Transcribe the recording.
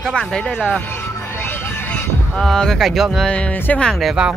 Các bạn thấy đây là cái cảnh tượng xếp hàng để vào.